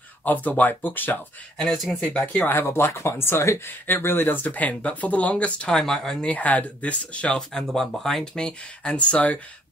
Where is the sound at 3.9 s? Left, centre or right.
Left.